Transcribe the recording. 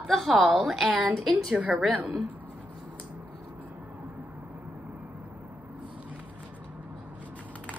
The hall and into her room.